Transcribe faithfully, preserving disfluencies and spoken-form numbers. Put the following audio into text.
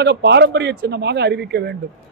பாரம்பரிய சின்னமாக அறிவிக்க வேண்டும்.